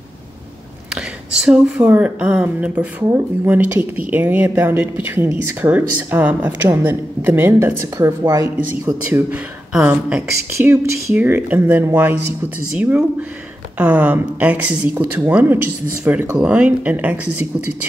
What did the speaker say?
So for number 4, we want to take the area bounded between these curves. I've drawn them in. That's the curve y is equal to x cubed here, and then y is equal to 0, x is equal to 1, which is this vertical line, and x is equal to 2.